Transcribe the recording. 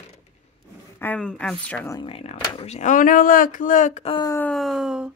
I'm struggling right now with what we're saying. Oh no, look, look, oh.